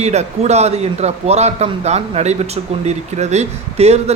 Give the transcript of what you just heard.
கூடாது என்ற போராட்டம் தான் நடைபெற்று கொண்டிருக்கிறது. தேர்தல்.